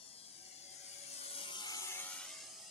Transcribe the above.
(no speech)